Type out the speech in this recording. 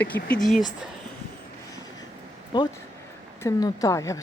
Такий під'їзд. От темнота. Я